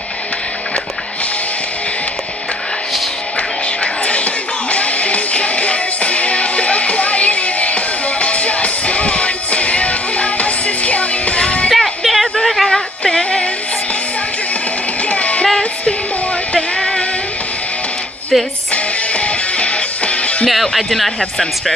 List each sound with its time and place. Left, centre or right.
3.3 s music: left
11.7 s a sound: centre
13.0 s music: centre
15.0 s child singing: left
16.5 s music: centre
18.3 s speech: centre
18.7 s music: left
20.4 s speech: centre